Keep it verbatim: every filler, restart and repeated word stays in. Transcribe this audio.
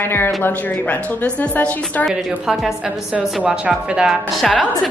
Luxury rental business that she started. I'm gonna do a podcast episode, so watch out for that. Shout out to